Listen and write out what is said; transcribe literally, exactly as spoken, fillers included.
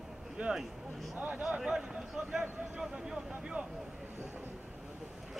Давай, давай, парни, расслабляемся, еще забьем, забьем.